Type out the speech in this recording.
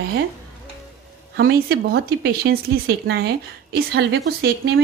है। हमें इसे बहुत ही पेशेंसली सेकना है। इस हलवे को सेकने में।